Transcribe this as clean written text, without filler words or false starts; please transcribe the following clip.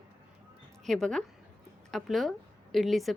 हे बघा, आपलं इडलीचं.